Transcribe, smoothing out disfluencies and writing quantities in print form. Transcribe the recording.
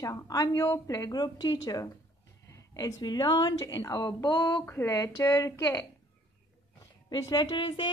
I'm your playgroup teacher. As we learned in our book, letter K. Which letter is it?